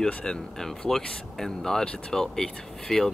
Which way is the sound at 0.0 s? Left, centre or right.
Centre.